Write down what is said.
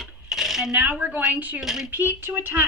And now we're going to repeat to attach.